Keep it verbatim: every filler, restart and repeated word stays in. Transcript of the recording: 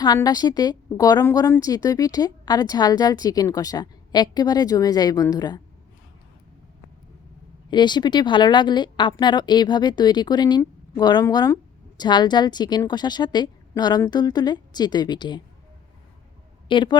ঠান্ডা শীতে গরম গরম চিতই পিঠে আর ঝাল ঝাল চিকেন কষা একেবারে জমে যায় বন্ধুরা। রেসিপিটি ভালো লাগলে আপনারাও এইভাবে তৈরি করে নিন গরম গরম ঝাল ঝাল চিকেন কষার সাথে নরম তুলতুলে চিতই পিঠে। এরপর।